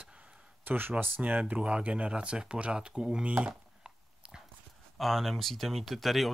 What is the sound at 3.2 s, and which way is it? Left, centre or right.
Speech, right.